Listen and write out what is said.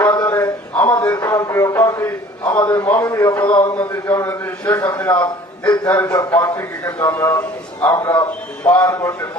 নির্বাচনে আমাদের প্রাণপ্রিয় প্রার্থী, আমাদের মাননীয় প্রধানমন্ত্রী জননেত্রী শেখ হাসিনা নির্ধারিত প্রার্থীকে কিন্তু আমরা পার করতে।